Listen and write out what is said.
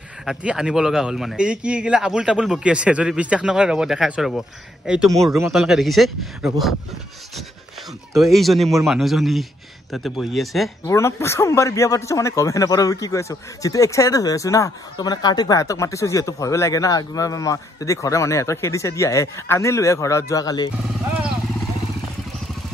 ৰাতি আনিব লগা হ'ল। মানে এই কি এইগিলা আবুল তাবুল বকি আছে, যদি বিশ্বাস নকৰে ৰ'ব, দেখাই আছো ৰ'ব। এইটো মোৰ ৰুম, আপোনালোকে দেখিছে, ৰ'ব। তো এইজনী মোৰ মানুহজনী তাতে বহি আছে। জীৱনত প্ৰথমবাৰ বিয়া পাতিছো, মানে গমেই নাপাৰো কি কৈ আছো, যিটো এক্সাইটেড হৈ আছো না। তো মানে কাৰ্তিক ভাইহঁতক মাতিছো, যিহেতু ভয়ো লাগে না, যদি ঘৰৰ মানুহে সিহঁতৰ খেদি চেদি আহে। আনিলোহে ঘৰত যোৱাকালি।